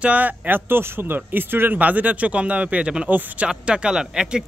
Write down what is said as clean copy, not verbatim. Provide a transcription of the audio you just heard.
এত সুন্দর, স্টুডেন্ট বাজেটের চেয়ে কম দামে পেয়ে যাবেন। ওফ, চারটা কালার, এক এক।